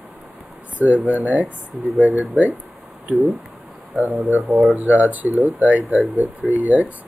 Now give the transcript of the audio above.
7x divided by 2, আর আমাদের হর যা ছিল তাই থাকবে 3x।